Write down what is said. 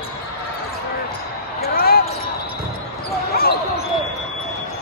Get up! Go, go, go!